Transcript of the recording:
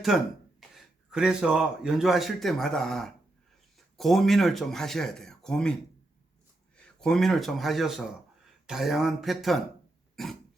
패턴. 그래서 연주하실 때마다 고민을 좀 하셔야 돼요. 고민을 좀 하셔서 다양한 패턴.